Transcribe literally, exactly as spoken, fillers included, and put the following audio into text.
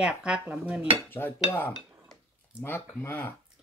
บคักละมื้อนี้ ใส่ตัว มักมา.